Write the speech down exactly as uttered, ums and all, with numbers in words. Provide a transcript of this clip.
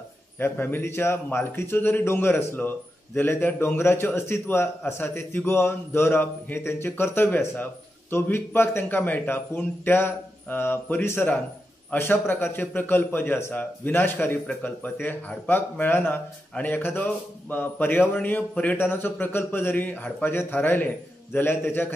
ह्या फॅमिलीच्या मालकीचो जरी दोंगर आसलो जाल्यार त्या दोंगराचें अस्तित्व आसा तें तिगोवन दवरप हें तेंचें कर्तव्य आसा. तो विकपाक तांकां मेळटा, पूण त्या परिसरान अशा प्रकारचे प्रकल्प जे आसा, विनाशकारी प्रकल्प, ते हाडपाक मेळना. आनी एखादो पर्यावरणीय पर्यटनाचो प्रकल्प जरी हाडपाचें थारायलें जाल्यार तेच्या.